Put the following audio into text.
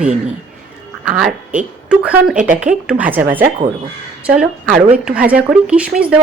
নিয়ে আর একটুক্ষণ এটাকে একটু ভাজা ভাজা করব। চলো আরও একটু ভাজা করি। কিশমিশ দেওয়া।